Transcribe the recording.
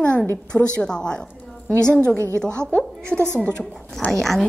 립 브러쉬가 나와요. 위생적이기도 하고 휴대성도 좋고. 자, 이 안.